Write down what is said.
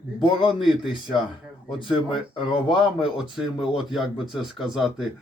Боронитися оцими ровами, оцими, от як би це сказати,